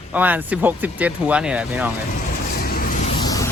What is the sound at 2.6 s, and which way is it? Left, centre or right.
Vehicle, left.